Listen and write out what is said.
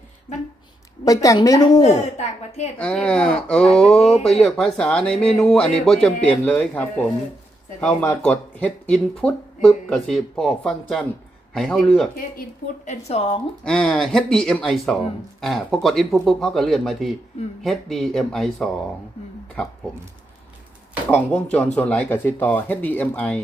มัน ไปแต่งเมนู เออต่างประเทศประเทศนอก โอ้ไปเลือกภาษาในเมนู อันนี้บ่จำเป็นเลยครับผม เออ เฮามากด H input ปุ๊บก็สิพ้อฟังก์ชันให้เฮาเลือก H input อันสอง HDMI 2พอกด input ปุ๊บเฮาก็เลื่อนมาที่ อืม HDMI 2 อืม ครับผม กล่องวงจรส่วนหลายก็สิต่อ HDMI.